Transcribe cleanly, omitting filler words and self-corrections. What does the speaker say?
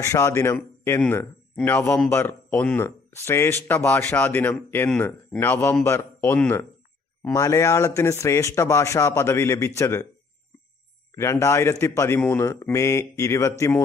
ഭാഷാദിനം എന്ന്? നവംബർ 1. ശ്രേഷ്ഠ ഭാഷാദിനം എന്ന്? നവംബർ 1. മലയാളത്തിന് ശ്രേഷ്ഠ ഭാഷാ പദവി ലഭിച്ചത് 2013 മെയ് 23.